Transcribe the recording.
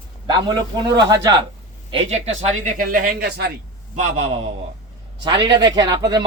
দাম হলো 15,000। এই যে একটা শাড়ি দেখেন, লেহেঙ্গা শাড়ি, বাহ বাহ বাহ বাহ, শাড়িটা দেখেন আপনাদের।